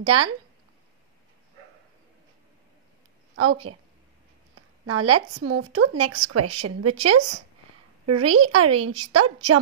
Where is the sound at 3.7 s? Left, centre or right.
Right.